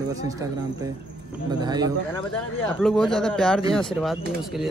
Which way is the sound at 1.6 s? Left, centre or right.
Centre.